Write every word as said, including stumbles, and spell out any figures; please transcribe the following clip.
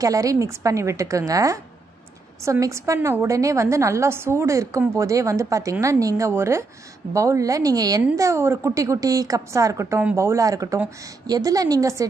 கிளறி மிக்ஸ் பண்ணி விட்டுக்குங்க. ஸோ மிக்ஸ் பண்ண உடனே வந்து நல்லா சூடு இருக்கும் போதே வந்து பார்த்திங்கன்னா நீங்கள் ஒரு பவுலில் நீங்கள் எந்த ஒரு குட்டி குட்டி கப்ஸாக இருக்கட்டும், பவுலாக இருக்கட்டும், எதில் நீங்கள் செட்